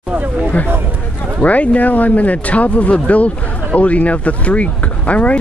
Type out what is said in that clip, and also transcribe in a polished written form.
Right now I'm in the top of a building of the three. I'm right.